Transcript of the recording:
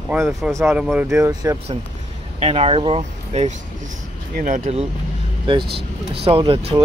One of the first automotive dealerships in Ann Arbor. They, you know, they sold a